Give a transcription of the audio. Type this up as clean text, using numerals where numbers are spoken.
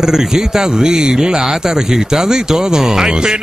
Tarjeta de la tarjeta de todos.